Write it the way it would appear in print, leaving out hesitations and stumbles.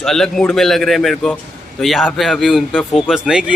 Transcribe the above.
अलग मूड में लग रहे हैं मेरे को, तो यहाँ पे अभी उन पे फोकस नहीं किया।